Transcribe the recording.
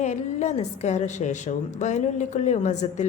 എല്ലാ നിസ്കാര ശേഷവും വൈലുൽ ലിക്കുല്ലി ഹുമസത്തിൽ.